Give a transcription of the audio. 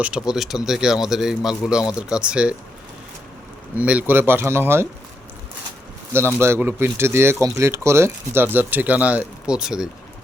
10টা প্রতিষ্ঠান থেকে আমাদের এই মালগুলো আমাদের কাছে মেল করে পাঠানো হয়। দেন আমরা এগুলো প্রিন্টে দিয়ে কমপ্লিট করে যার যার ঠিকানায় পৌঁছে দিই।